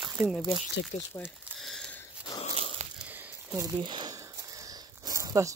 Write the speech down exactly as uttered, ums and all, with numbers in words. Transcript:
I think maybe I should take this way. It'll be less.